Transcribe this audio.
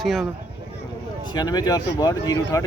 96462 068۔